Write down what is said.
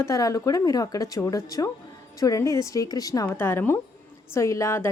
అవతారాలు కూడా మీరు అక్కడ చూడొచ్చు. చూడండి, ఇది శ్రీకృష్ణ అవతారము. సో ఇలా.